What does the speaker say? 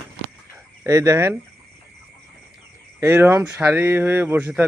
এই দেখেন, এইরকম সারি হয়ে বসে থাকবে।